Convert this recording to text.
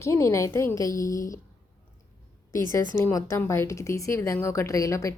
నేనైతే ఇంకా ఈ పీసెస్ని మొత్తం బయటికి తీసి ఈ విధంగా ఒక ట్రేలో.